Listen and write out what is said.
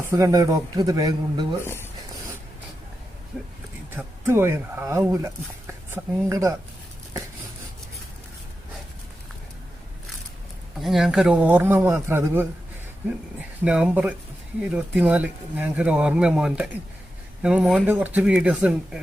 അസുഖം ഡോക്ടർ ഇത് വേഗം കൊണ്ടുപോയി ചത്തുപോയാൽ ആവൂല, സങ്കട. ഞങ്ങൾക്കൊരു ഓർമ്മ മാത്രം. അത് നവംബർ 24 ഞങ്ങൾക്കൊരു ഓർമ്മ മോന്റെ. ഞങ്ങൾ മോന്റെ കുറച്ച് വീഡിയോസ്.